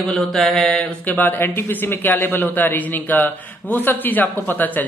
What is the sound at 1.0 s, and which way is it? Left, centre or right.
A man's voice, left.